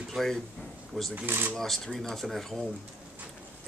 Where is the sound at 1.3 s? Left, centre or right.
Right.